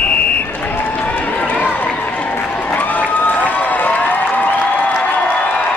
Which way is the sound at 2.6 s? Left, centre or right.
Left.